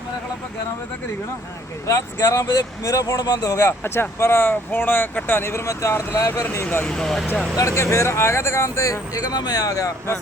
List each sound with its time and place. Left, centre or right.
1.9 s speech: left
3.7 s speech: left
5.6 s speech: left
6.8 s speech: centre
7.5 s speech: left